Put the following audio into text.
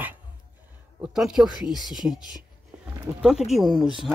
O tanto que eu fiz, gente. O tanto de humus.